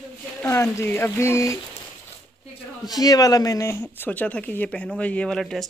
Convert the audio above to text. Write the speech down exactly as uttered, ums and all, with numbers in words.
हाँ जी, अभी ये वाला मैंने सोचा था कि ये पहनूंगा, ये वाला ड्रेस।